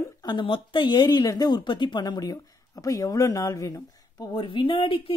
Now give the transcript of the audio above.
அந்த மொத்த ஏரியிலிருந்தே உற்பத்தி பண்ண முடியும். அப்போ எவ்வளோ நாள் வேணும்? இப்போ ஒரு வினாடிக்கு